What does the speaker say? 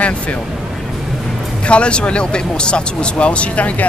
Hand feel. Colours are a little bit more subtle as well, so you don't get